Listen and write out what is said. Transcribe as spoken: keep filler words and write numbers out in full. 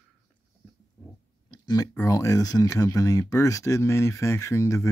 McGraw Edison Company, Bursted Manufacturing Division.